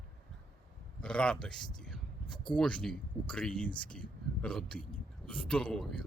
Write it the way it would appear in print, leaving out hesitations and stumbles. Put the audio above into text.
Радості в кожній українській родині, здоров'я.